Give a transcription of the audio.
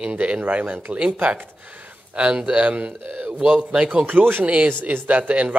In the environmental impact. And what my conclusion is, is that the